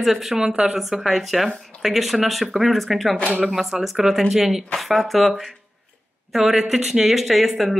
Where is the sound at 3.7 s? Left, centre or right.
Centre.